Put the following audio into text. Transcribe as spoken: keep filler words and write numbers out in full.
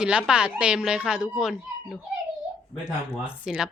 ศิลปะเต็มเลยค่ะทุกคนดู ไม่ทำหัว ศิล